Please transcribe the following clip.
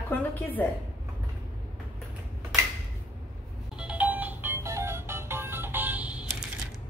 Quando quiser.